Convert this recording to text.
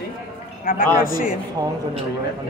Abacaxi.